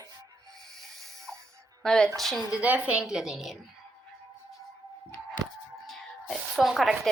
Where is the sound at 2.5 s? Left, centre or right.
Centre.